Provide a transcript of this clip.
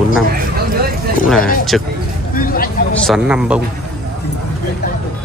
45 cũng là trực xoắn 5 bông.